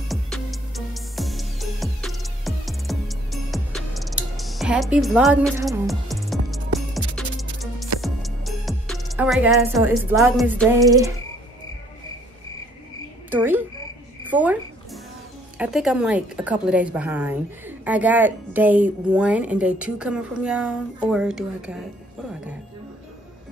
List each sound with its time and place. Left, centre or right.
0.1 s music: centre
8.0 s speech: centre
13.3 s speech: centre
14.3 s a sound: centre
15.5 s a woman's voice: centre